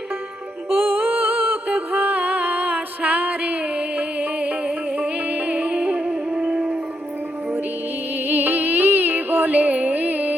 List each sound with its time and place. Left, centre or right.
0.7 s music: right
8.3 s music: right